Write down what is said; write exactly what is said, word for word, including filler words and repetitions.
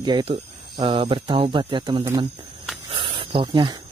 Yaitu uh, bertaubat ya, teman-teman. Pokoknya.